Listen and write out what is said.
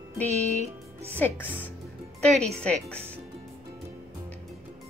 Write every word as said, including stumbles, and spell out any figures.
D six, thirty-six.